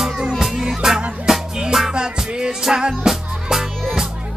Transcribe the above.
The weekend, infiltration.